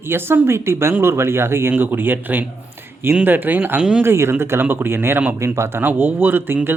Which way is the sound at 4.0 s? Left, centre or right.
Right.